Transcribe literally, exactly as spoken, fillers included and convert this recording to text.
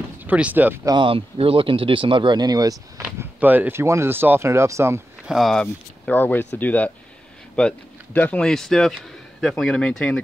It's pretty stiff. Um, you're looking to do some mud riding anyways, but if you wanted to soften it up some, um, there are ways to do that. But definitely stiff, definitely gonna maintain the